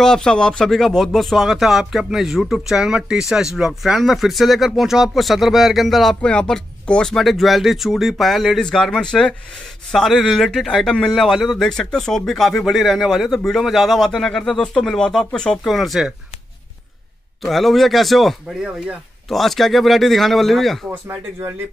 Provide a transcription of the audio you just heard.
तो आप सभी का बहुत बहुत स्वागत है आपके अपने YouTube channel में TCS blog. Friend मैं फिर से लेकर पहुंचा आपको सदर बाजार के अंदर। आपको यहाँ पर कॉस्मेटिक ज्वेलरी, चूड़ी, पायल, लेडीज गारमेंट से सारे रिलेटेड आइटम मिलने वाले। तो देख सकते हो शॉप भी काफ़ी बड़ी रहने वाली है। तो वीडियो में ज़्यादा बातें ना करते दोस्तों, मिलवाता हूँ आपको शॉप के ओनर से। तो हेलो भैया, कैसे हो? बढ़िया भैया। तो आज क्या क्या वैरायटी दिखाने वाले भैया? Cosmetic jewellery,